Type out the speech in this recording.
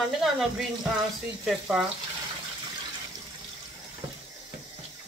I not no green sweet pepper.